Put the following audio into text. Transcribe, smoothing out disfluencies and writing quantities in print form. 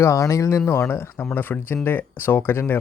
ആണിയിൽ നിന്നുമാണ് നമ്മുടെ ഫ്രിഡ്ജിന്റെ സോക്കറ്റിന്റെ.